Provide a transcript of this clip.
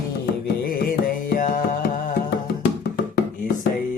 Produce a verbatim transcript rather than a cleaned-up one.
నీవేనయ్యా. యేసయ్యా.